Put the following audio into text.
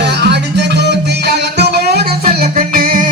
அடிச்ச தோத்தி அளந்து ஓடு செல்ல கண்ணு.